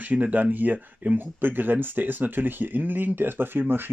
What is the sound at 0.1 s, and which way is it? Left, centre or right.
Speech, right.